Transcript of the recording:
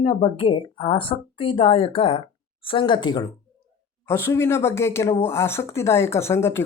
ಬಗ್ಗೆ ಆಸಕ್ತಿದಾಯಕ ಸಂಗತಿಗಳು. ಹಸುವಿನ ಬಗ್ಗೆ ಕೆಲವು ಆಸಕ್ತಿದಾಯಕ ಸಂಗತಿಗಳು.